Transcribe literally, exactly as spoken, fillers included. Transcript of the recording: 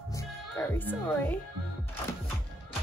Very sorry.